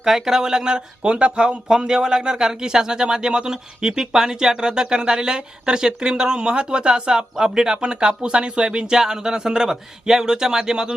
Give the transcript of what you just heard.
काय करावं लागणार, कोणता फॉर्म द्यावा लागणार, कारण की शासनाच्या माध्यमातून ई पीक पाहणीची अट रद्द करण्यात आलेली आहे. तर शेतकरी मित्रांनो, महत्त्वाचा असा अपडेट आपण कापूस आणि सोयाबीनच्या अनुदानासंदर्भात या व्हिडिओच्या माध्यमातून.